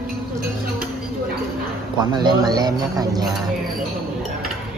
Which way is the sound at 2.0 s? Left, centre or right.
Centre.